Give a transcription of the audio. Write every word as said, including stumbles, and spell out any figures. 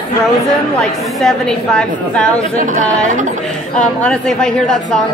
Frozen like seventy-five thousand times. Um, honestly, if I hear that song